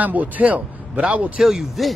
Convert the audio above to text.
Will tell, but I will tell you this.